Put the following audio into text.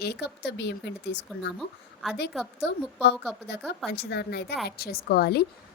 ఏ కప్పుతో బియ్యం పిండి తీసుకున్నామో అదే కప్తో ముప్పావు కప్పు దాకా పంచదారను అయితే యాడ్ చేసుకోవాలి.